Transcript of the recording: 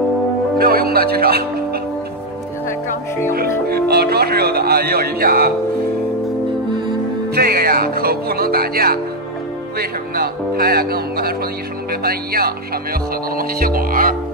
没有用的，举手。它装饰用的。哦，装饰用的啊，也有一片啊。这个呀，可不能打架，为什么呢？它呀，跟我们刚才说的异齿龙背环一样，上面有很多的毛细血管。